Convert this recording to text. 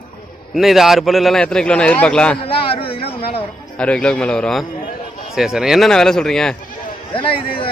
இன்னும் இது 6 பல்லுலலாம் எத்தனை கிலோண்ணா எதிர்பார்க்கலாம்? 60 கிலோக்கு மேலே வரும். 60 கிலோக்கு மேலே வரும். சரி சரி. என்னென்ன விலை சொல்கிறீங்க? ஏன்னா இது.